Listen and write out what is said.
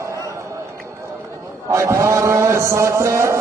18-7।